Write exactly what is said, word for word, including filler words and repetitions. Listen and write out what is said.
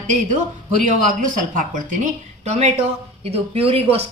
ಮತ್ತು ಇದು ಹುರಿಯೋವಾಗಲೂ ಸ್ವಲ್ಪ ಹಾಕ್ಕೊಳ್ತೀನಿ. ಟೊಮೆಟೊ ಇದು ಪ್ಯೂರಿಗೋಸ್ಕರ.